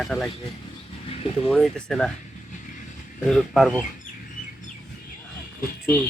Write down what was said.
হাঁটা লাগবে, কিন্তু মনে হইতেছে না এতটুকু পারবো। প্রচুর।